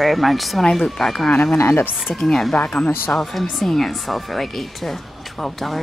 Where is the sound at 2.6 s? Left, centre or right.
Left.